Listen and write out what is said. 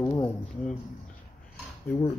Room. They work.